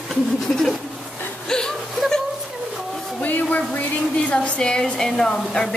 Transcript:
We were breeding these upstairs, and our